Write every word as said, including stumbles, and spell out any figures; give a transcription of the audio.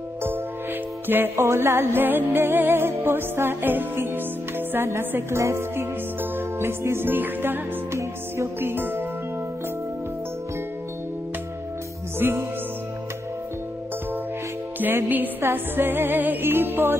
Και όλα λένε πως θα έρθεις, σαν να σε κλέφτης μες της νύχτας τη σιωπή. Ζεις και εμείς θα σε υποδεχθούμε.